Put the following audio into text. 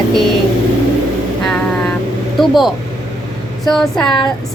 Ating tubo. So sa